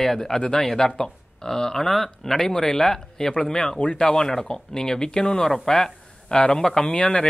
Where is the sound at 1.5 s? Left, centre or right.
Centre.